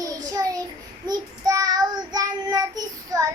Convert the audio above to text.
Sharif. Miftahul জান্নাতিস।